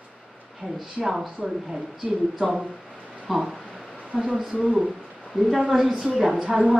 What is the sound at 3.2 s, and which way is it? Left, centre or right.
Speech, centre.